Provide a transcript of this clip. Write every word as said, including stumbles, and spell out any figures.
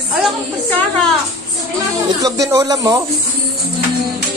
Ay, akong kutsara. Itlog din ulam mo?